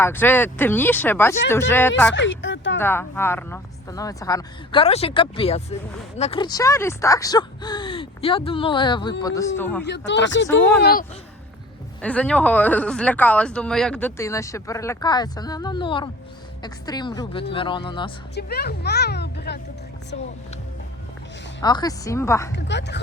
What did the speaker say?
Так, вже темніше, бачите, вже так. Так. Да, гарно. Становиться гарно. Коротше, капець. Накричались так, що я думала, я випаду з того Я тоже атракціону. думал. І за нього злякалась, думаю, як дитина ще перелякається. Ну, норм. Екстрім любить Мирон у нас. Теперь мама берет аттракцион. Ах і Сімба. Какой ты